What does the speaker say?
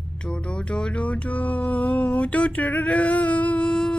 Do, do, do, do, do, do, do, do, do.